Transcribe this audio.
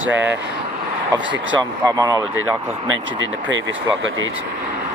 Obviously, because I'm on holiday, like I've mentioned in the previous vlog I did.